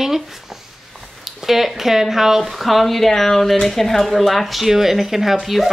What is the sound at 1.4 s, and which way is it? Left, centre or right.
A woman's voice, centre.